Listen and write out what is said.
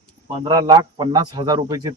15,50,000 रुपयाची.